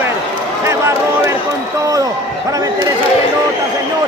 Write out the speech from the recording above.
Se va Robert con todo para meter esa pelota, señor.